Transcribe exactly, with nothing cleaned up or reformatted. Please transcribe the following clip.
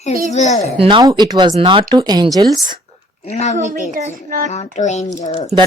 His will. Now it was not to angels Now it is not to angels. That.